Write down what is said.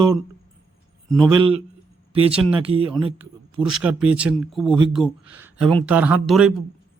Nobel পেয়েছেন নাকি, অনেক পুরস্কার পেয়েছেন, খুব অভিজ্ঞ, এবং তার হাত ধরেই।